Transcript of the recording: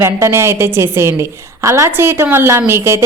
వెంటనే అయితే చేసేయండి. అలా చేయటం వల్ల మీకైతే